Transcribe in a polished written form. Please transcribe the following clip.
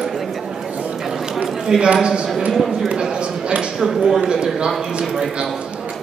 Hey guys, is there anyone here that has an extra board that they're not using right now?